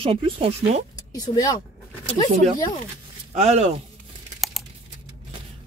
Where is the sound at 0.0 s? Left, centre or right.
Right.